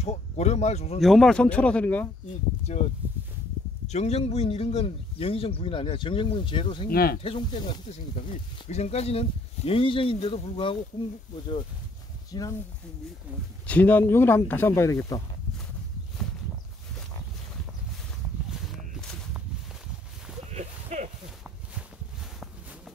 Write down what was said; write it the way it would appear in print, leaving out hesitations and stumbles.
고려 말 조선 여말 선초라서인가? 이 저 정경 부인 이런 건 영의정 부인 아니야. 정경 부인 제도 생긴 네. 태종 때가 그때 생겼다. 그 전까지는 영의정인데도 불구하고 진한 부인 이렇게. 진한 여기는 한번 다시 한번 봐야 되겠다.